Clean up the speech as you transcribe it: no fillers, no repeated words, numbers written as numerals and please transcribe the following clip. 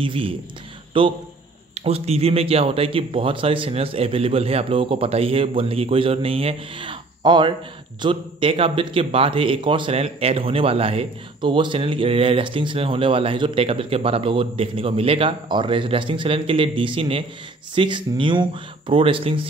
TV है। तो उस टीवी में क्या होता है कि बहुत सारे चैनल्स अवेलेबल है, आप लोगों को पता ही है, बोलने की कोई ज़रूरत नहीं है। और जो टेक अपडेट के बाद है एक और चैनल ऐड होने वाला है, तो वो channel wrestling channel होने वाला है जो टेक अपडेट के बाद आप लोगों को देखने को मिलेगा। और रेसलिंग चैनल के लिए डीसी ने 6 new pro wrestling.